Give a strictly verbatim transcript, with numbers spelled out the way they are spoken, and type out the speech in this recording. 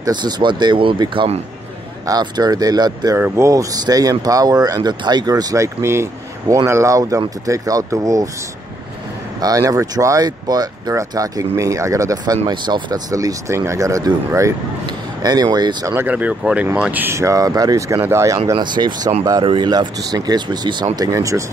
This is what they will become after they let their wolves stay in power, and the tigers like me won't allow them to take out the wolves. I never tried, but they're attacking me. I gotta defend myself. That's the least thing I gotta do, right? Anyways, I'm not gonna be recording much. Uh, battery's gonna die. I'm gonna save some battery left just in case we see something interesting.